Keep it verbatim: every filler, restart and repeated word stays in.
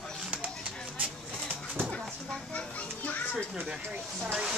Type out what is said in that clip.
Restroom back there? Yep, straight through there. Great, sorry.